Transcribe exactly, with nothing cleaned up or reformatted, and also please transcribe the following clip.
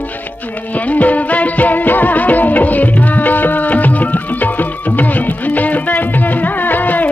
नयन चलाए बाण, नयन चलाए।